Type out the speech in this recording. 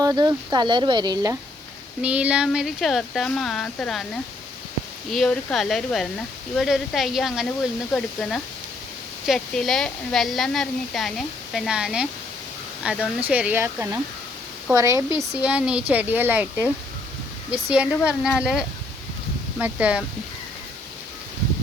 അത് കളർ വരില്ല. നീലാമരി ചേർത്താൽ മാത്രമാണ് ഈ ഒരു കളർ വരുന്നത്. ഇവിടെ ഒരു തൈ അങ്ങനെ വീഴുന്ന് കിടക്കുന്ന ചട്ടിയിലെ വെള്ളം നിറഞ്ഞിട്ടാണ്. ഇപ്പം ഞാൻ അതൊന്ന് ശരിയാക്കണം. കുറേ ബിസിയാണ് ഈ ചെടികളായിട്ട്. ബിസിയെന്ന് പറഞ്ഞാൽ മറ്റേ.